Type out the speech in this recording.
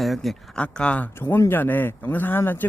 여기 아까 조금 전에 영상 하나 찍.